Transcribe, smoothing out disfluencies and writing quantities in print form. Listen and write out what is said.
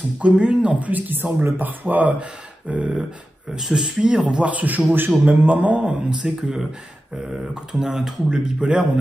Sont communes, en plus qui semblent parfois se suivre, voire se chevaucher au même moment. On sait que quand on a un trouble bipolaire, on